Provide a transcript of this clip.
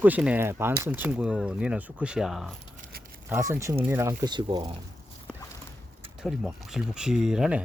수컷이네. 반선 친구 니는 수컷이야. 다선 친구 니는 암컷이고. 털이 막 북실북실하네.